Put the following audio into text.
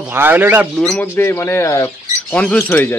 Violet আর ব্লুর মধ্যে মানে কনফিউজ হয়ে যায়।